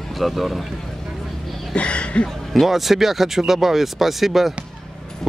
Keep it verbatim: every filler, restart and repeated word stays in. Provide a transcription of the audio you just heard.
Задорнов. Ну, от себя хочу добавить спасибо.